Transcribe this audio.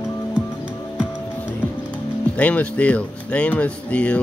Let's see. Stainless steel. Stainless steel.